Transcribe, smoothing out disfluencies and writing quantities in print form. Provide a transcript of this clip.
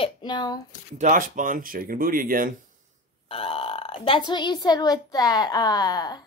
No. Dachsbun, shaking booty again. That's what you said with that.